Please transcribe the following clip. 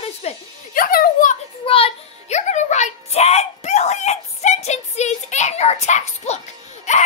Punishment. You're gonna write 10 billion sentences in your textbook.